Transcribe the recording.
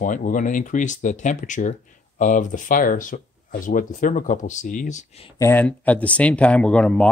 Point, we're going to increase the temperature of the fire so as what the thermocouple sees, and at the same time we're going to